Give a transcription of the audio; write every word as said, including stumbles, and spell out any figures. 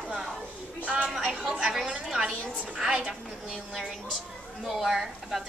Um, I hope everyone in the audience and I definitely learned more about the